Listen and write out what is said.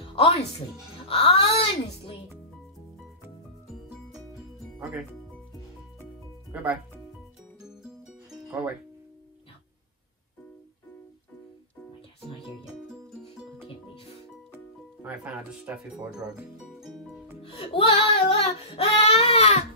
Honestly. Honestly. Okay. Goodbye. Go away. No. My dad's not here yet. I can't leave. Alright, fine. I'll just stuff you full of drugs. Whoa! Ah!